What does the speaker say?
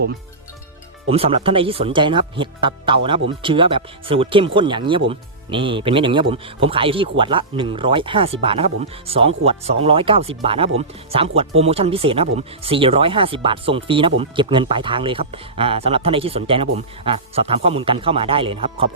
ผมสำหรับท่านใดที่สนใจนะครับเห็ดตับเต่านะครับผมเชื้อแบบสูตรเข้มข้นอย่างนี้ครับผมนี่เป็นเม็ดอย่างนี้ครับผมขายอยู่ที่ขวดละ 150 บาทนะครับผม2ขวด 290 บาทนะครับผม3ขวดโปรโมชั่นพิเศษนะครับผม450 บาทส่งฟรีนะครับผมเก็บเงินปลายทางเลยครับสำหรับท่านใดที่สนใจนะครับผมสอบถามข้อมูลกันเข้ามาได้เลยนะครับขอบ